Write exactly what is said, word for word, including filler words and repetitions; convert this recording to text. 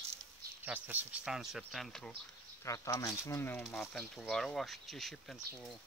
Această substanță pentru tratament, nu numai pentru varoa, ci și pentru